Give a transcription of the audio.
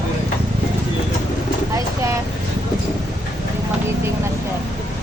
Hi, chef. Yung magiting na chef.